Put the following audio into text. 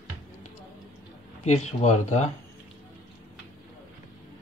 Bir su bardağı.